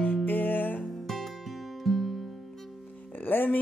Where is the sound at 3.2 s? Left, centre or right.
Left.